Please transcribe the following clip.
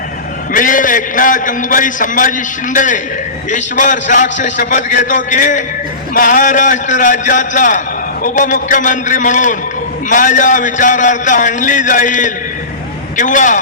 मी एकनाथ गंगूबाई संभाजी शिंदे ईश्वर साक्ष शपथ घेतो की महाराष्ट्र राज्याचा उपमुख्यमंत्री म्हणून माझ्या विचारार्थ आणली जाईल किंवा.